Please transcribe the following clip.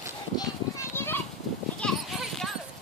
I get it. I got it.